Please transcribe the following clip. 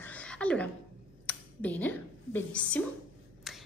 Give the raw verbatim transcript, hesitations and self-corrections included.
Allora, bene, benissimo.